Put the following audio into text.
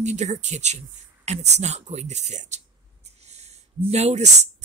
Into her kitchen and it's not going to fit. Notice.